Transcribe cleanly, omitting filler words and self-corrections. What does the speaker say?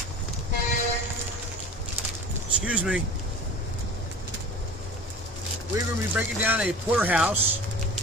Excuse me. We're going to be breaking down a porterhouse.